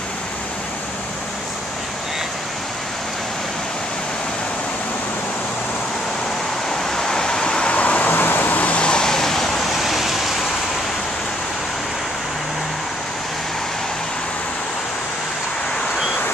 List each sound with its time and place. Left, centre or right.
6.8 s vehicle: centre